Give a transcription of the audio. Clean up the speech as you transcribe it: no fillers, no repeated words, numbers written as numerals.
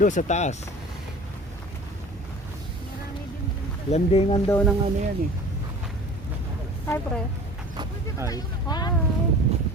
Doon sa taas. Landingan daw ng ano yan eh. Hi, pre. Ay. Hi.